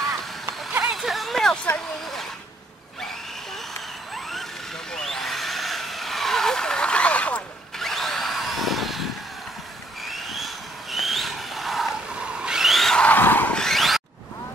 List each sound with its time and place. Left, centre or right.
0.8 s a sound: centre
4.1 s vehicle: centre
7.8 s drill: centre
10.0 s vehicle: centre
13.1 s vehicle: left
13.6 s a sound: centre